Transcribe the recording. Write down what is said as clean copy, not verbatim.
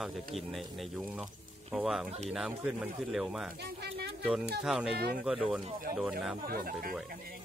จะกินในยุ้งเนาะเพราะว่าบางทีน้ำขึ้นมันขึ้นเร็วมาก จนข้าวในยุ้งก็โดนน้ำท่วมไปด้วย